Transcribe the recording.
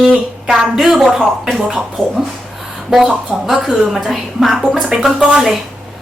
การดื้อโบท็อกเป็นโบท็อกผง โบท็อกผงก็คือมันจะมาปุ๊บมันจะเป็นก้อนๆเลย